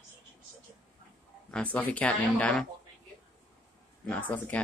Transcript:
My fluffy cat named Diamond. My fluffy cat.